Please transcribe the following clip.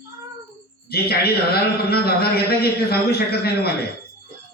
जे 40,000 आणि 50,000 घेतात ते सांगू शकत नाही तुम्हाला.